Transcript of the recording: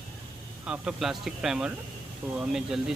After plastic primer तो हमें जल्दी।